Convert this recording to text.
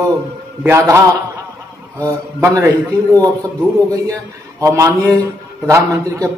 व्याधा बन रही थी वो अब सब दूर हो गई है और माननीय प्रधानमंत्री के।